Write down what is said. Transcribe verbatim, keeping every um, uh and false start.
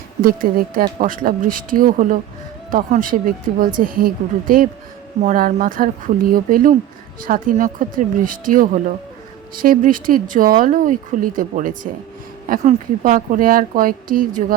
দেখতে দেখতে এক পশলা বৃষ্টিও হলো। তখন সে ব্যক্তি বলছে, হে গুরুদেব, মরার মাথার খুলিও পেলুম, সাথী নক্ষত্রে বৃষ্টিও হলো, সেই বৃষ্টির জলও ওই খুলিতে পড়েছে। এখন কৃপা করে আর কয়েকটি জোগাড়।